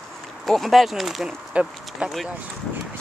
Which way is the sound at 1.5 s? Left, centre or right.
Right.